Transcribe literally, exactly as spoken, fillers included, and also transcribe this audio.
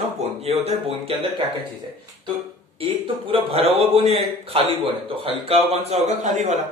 Of bone ये होता है बोन के अंदर क्या क्या चीज है। तो एक तो पूरा भरा हुआ बोन है, एक खाली बोन है, तो हल्का कौन सा होगा, खाली वाला।